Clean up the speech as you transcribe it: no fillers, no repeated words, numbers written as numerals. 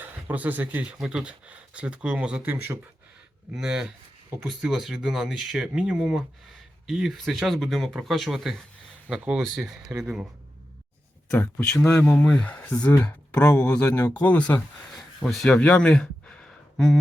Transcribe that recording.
Процес, який ми тут слідкуємо за тим, щоб не опустилась рідина нижче мінімуму. І в цей час будемо прокачувати на колесі рідину. Так, починаємо ми з правого заднього колеса. Ось я в ямі.